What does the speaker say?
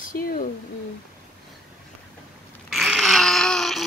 You.